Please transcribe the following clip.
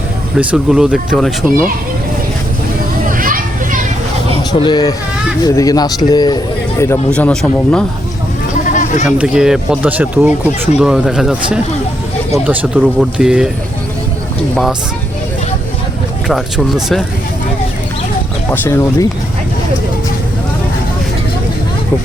রিসোর্টগুলো দেখতে অনেক সুন্দর। আসলে এদিকে না আসলে এটা বোঝানো সম্ভব না। এখান থেকে পদ্মা সেতু খুব সুন্দরভাবে দেখা যাচ্ছে। পদ্মা সেতুর উপর দিয়ে বাস, ট্রাক চলতেছে, আর পাশে নদী। খুব।